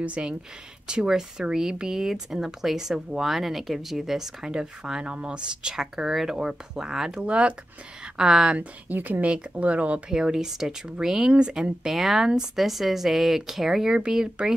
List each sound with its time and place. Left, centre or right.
0.0 s speech: centre
8.5 s speech: right
11.9 s speech: centre